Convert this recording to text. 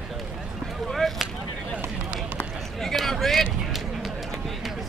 You gonna red?